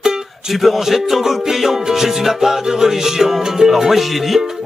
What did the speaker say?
Tu peux ranger ton goupillon, Jésus n'a pas de religion. Alors moi j'y ai dit.